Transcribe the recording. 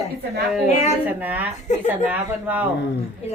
ปริศนา เออ ปริศนาปริศนาเพิ่นเว้า อืม